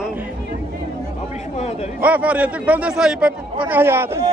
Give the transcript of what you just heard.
O bicho anda, viu? Ó, Farinha, tem que fazer desse aí pra carreata.